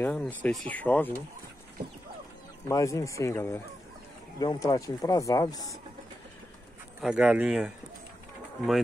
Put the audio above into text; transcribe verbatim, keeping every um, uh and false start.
Não sei se chove, né? Mas enfim, galera. Deu um pratinho pras aves. A galinha mãe.